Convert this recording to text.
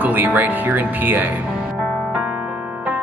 Right here in PA.